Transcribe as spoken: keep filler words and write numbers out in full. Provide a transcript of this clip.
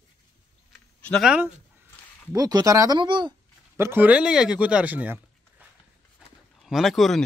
Shunaqami? Bu ko'taradimi bu? Bir ko'raylik aka ko'tarishini ham. Mana ko'rinish.